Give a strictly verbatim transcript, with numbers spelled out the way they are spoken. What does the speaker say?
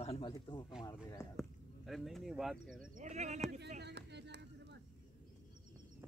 मलिक तो मुँह मार देगा यार। अरे नहीं नहीं बात कह रहे।